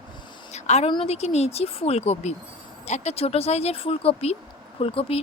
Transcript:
আর অন্যদিকে নিয়েছি ফুলকপি, একটা ছোটো সাইজের ফুলকপির।